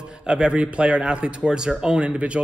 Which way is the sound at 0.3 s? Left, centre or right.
Right.